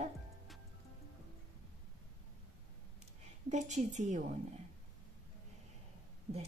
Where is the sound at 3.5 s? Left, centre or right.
Right.